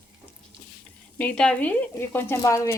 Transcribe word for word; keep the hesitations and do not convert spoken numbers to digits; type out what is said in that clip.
మిగతావి ఇవి కొంచెం బాగా.